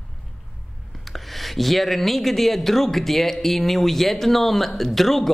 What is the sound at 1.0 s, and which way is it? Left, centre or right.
Speech, centre.